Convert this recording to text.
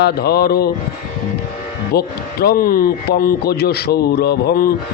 ধর বক্ত্রং পঙ্কজ সৌরভং।